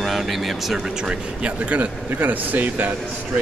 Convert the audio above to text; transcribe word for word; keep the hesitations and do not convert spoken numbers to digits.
Surrounding the observatory. Yeah, they're gonna they're gonna save that straight.